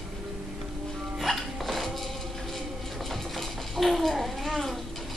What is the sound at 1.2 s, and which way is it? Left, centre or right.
Music, centre.